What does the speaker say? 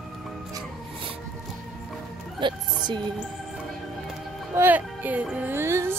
Let's see. What is